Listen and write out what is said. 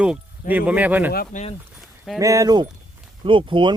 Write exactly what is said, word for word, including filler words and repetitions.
ลูกนี่บ่แม่เพิ่นน่ะ ครับแม่น แม่ลูก ลูกผูน.